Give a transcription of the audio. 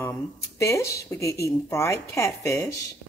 Fish, we get eating fried catfish.